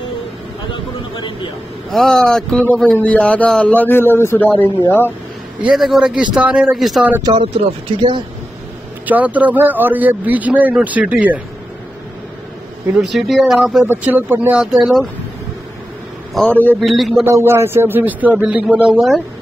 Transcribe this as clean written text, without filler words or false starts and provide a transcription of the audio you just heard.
हाँ, कुल नफर इंडिया, आधा love you Sudan India. ये देखो रेगिस्तान है, रेगिस्तान है चारों तरफ, ठीक है, चारों तरफ है। और ये बीच में यूनिवर्सिटी है, यूनिवर्सिटी है, यहाँ पे बच्चे लोग पढ़ने आते हैं लोग। और ये बिल्डिंग बना हुआ है, सेम सेम इस तरह बिल्डिंग बना हुआ है।